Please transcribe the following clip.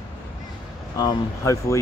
Hopefully.